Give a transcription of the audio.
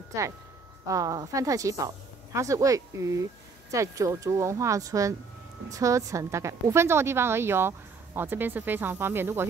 在范特奇堡，它是位于在九族文化村，车程大概5分钟的地方而已哦。哦，这边是非常方便。如果